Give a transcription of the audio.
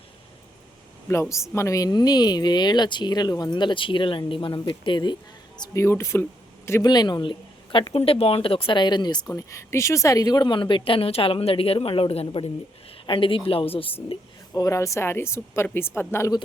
Blouse. మనం ఎన్ని వేల చీరలు, వందల చీరలు అండి మనం పెట్టేది. Beautiful, 999 only. కట్టుకుంటే బాగుంటుంది ఒకసారి ఐరన్ చేసుకొని. టిష్యూ శారీ ఇది కూడా మొన్న పెట్టాను, చాలామంది అడిగారు, మళ్ళీ ఒకటి కనపడింది. అండ్ ఇది బ్లౌజ్ వస్తుంది. Overall sari super piece. 14.